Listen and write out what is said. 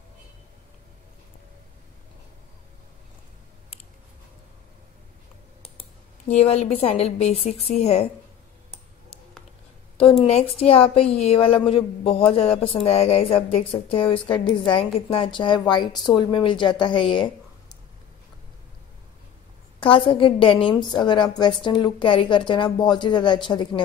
ये वाली भी सैंडल बेसिक सी है। तो नेक्स्ट यहाँ पे ये वाला मुझे बहुत ज़्यादा पसंद आया गाइस। आप देख सकते हो इसका डिज़ाइन कितना अच्छा है, वाइट सोल में मिल जाता है ये। खास करके डेनिम्स अगर आप western look carry करते हैं ना, बहुत ही ज़्यादा अच्छा दिखने।